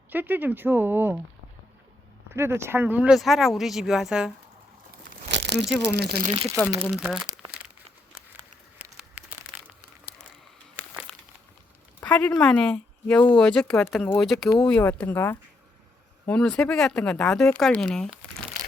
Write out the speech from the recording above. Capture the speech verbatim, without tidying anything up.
쪼쪼 좀 줘. 그래도 잘 눌러 살아. 우리 집에 와서 눈치 보면서 눈칫밥 먹으면서. 팔 일 만에 여우 어저께 왔던가 어저께 오후에 왔던가 오늘 새벽에 왔던가 나도 헷갈리네.